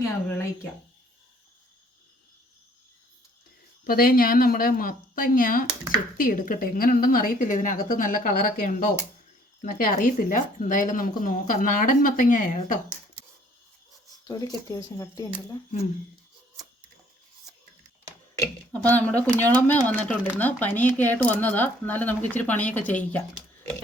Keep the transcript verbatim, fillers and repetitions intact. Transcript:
വിളയിക്കാം. അപ്പോൾ അതേ ഞാൻ നമ്മുടെ മത്തങ്ങ ചെത്തി എടുക്കട്ടെ. എങ്ങനെ ഉണ്ടെന്ന് അറിയത്തില്ല, ഇതിനകത്ത് നല്ല കളറൊക്കെ ഉണ്ടോ എന്നൊക്കെ അറിയത്തില്ല. എന്തായാലും നമുക്ക് നോക്കാം. നാടൻ മത്തങ്ങയാ കേട്ടോ. തൊലിക്ക് അത്യാവശ്യം കട്ടിയുണ്ടല്ലോ. അപ്പോൾ നമ്മുടെ കുഞ്ഞോളമ്മ വന്നിട്ടുണ്ട് ഇന്ന്. പനിയൊക്കെ ആയിട്ട് വന്നതാ. എന്നാലും നമുക്ക് ഇച്ചിരി പണിയൊക്കെ ചെയ്യിക്കാം.